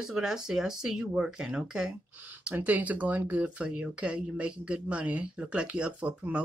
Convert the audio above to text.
This is what I see. I see you working, okay? And things are going good for you, okay? You're making good money. Look like you're up for promotion.